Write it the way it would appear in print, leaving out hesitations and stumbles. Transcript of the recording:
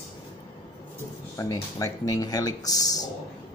Apa nih? Lightning Helix.